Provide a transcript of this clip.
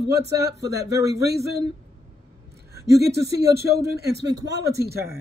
WhatsApp for that very reason. You get to see your children and spend quality time.